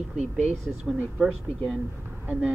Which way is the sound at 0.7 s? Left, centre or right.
Right.